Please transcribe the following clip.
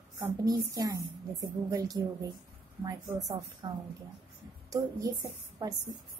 Companies क्या हैं, जैसे गूगल की हो गई, माइक्रोसॉफ्ट का हो गया, तो ये सब।